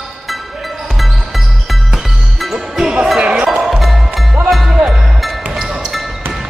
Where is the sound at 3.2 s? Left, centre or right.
Right.